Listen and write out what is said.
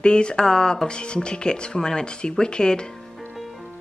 These are obviously some tickets from when I went to see Wicked.